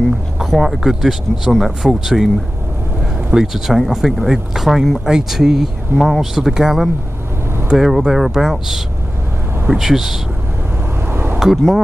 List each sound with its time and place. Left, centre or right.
0.4 s speech: centre
3.3 s speech: centre
11.1 s a sound: right
11.3 s speech: centre